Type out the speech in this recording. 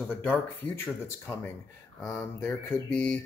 Of a dark future that's coming. There could be